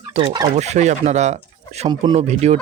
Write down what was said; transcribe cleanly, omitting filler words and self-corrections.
তো অবশ্যই আপনারা সম্পূর্ণ ভিডিও।